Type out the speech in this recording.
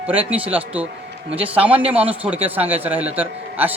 प्रयत्नशील असतो. म्हणजे सामान्य माणूस थोडक्यात सांगायचं राहिलं तर अशा.